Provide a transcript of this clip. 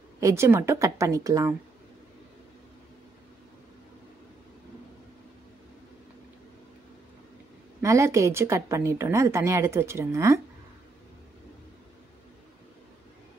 எட்ஜை மட்டும் கட் பண்ணிக்கலாம். மேலே இருக்க எட்ஜை கட் பண்ணிட்டோன்னா அதை தனியாக எடுத்து வச்சுடுங்க.